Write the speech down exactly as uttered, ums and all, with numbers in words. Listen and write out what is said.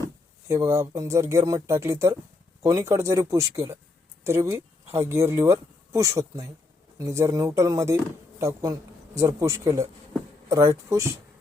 हे बघा, आपण जर गिअरमध्ये टाकली तर कोणीकडे जरी पुश केलं तरी बी हा gear liver push होत नाही. आणि जर न्यूट्रलमध्ये टाकून जर पुश केलं, राईट पुश.